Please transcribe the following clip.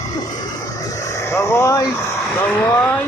Давай, давай.